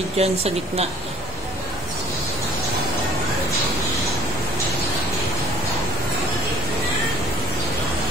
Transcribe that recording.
Dyan sa gitna.